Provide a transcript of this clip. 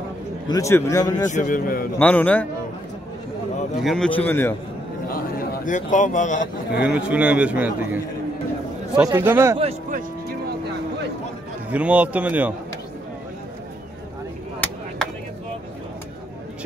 Buni-chi, buni ham bilmaysiz. Mana uni 23 million. Dehqon bag'a. 23 million berishmayapti ekan. Sotildimi? 26 million.